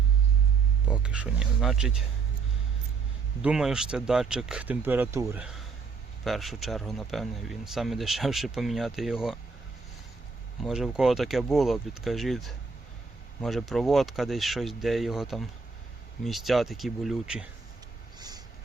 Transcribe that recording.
Поки що ні. Значить, думаю, що це датчик температури. В першу чергу, напевне, він саме дешевше поміняти його. Може, в кого таке було, підкажіть. Може, проводка десь щось, де його там місця такі болючі.